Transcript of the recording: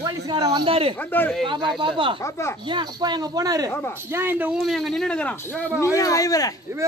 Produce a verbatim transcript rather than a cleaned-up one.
போலீஸ்காரன் வந்தாரு. வந்தாரு. பாப்பா பாப்பா பாப்பா. ஏன் அப்பா எங்க போனாரு? ஆமா. ஏன் இந்த ஊமை எங்க நின்னுக்கிறான்? ஏன் நீ ஏன் ஐவர? இவன்.